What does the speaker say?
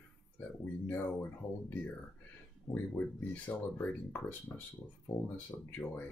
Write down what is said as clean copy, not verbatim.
that we know and hold dear, we would be celebrating Christmas with fullness of joy.